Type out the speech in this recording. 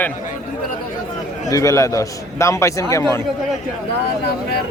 দুই বেলায় 10। দাম পাইছেন কেমন?